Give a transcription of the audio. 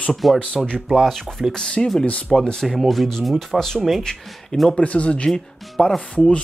Os suportes são de plástico flexível, eles podem ser removidos muito facilmente e não precisa de parafuso.